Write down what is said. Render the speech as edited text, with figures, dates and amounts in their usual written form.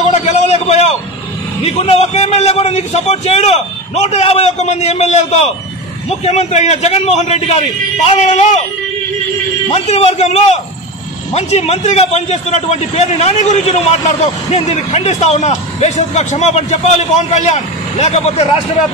కూడా గెలవలేకపోయావు. నీకున్న ఒక్క ఎమ్మెల్యే కూడా నీకు సపోర్ట్ చేయడు. 151 మంది ఎమ్మెల్యేలతో ముఖ్యమంత్రి అయిన జగన్మోహన్ రెడ్డి గారి పాలనలో మంత్రివర్గంలో మంచి మంత్రిగా పనిచేస్తున్నటువంటి పేర్ని నాని గురించి నువ్వు మాట్లాడుతావు. నేను దీన్ని ఖండిస్తా ఉన్నా. బేషరతుగా క్షమాపణ చెప్పాలి పవన్ కళ్యాణ్, లేకపోతే రాష్ట్ర వ్యాప్తంగా.